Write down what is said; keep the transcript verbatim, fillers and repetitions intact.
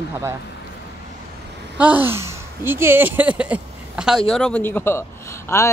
봐봐요. 아, 이게 아, 여러분 이거 아.